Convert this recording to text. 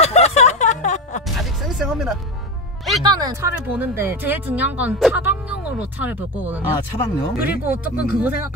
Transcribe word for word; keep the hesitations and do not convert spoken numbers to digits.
아직 쌩쌩합니다. 일단은 차를 보는데 제일 중요한 건 차박용으로 차를 볼 거거든요. 아, 차박용? 그리고 조금 음. 그거 생각.